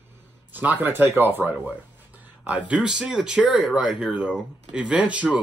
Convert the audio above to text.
It's not going to take off right away. I do see the Chariot right here, though. Eventually.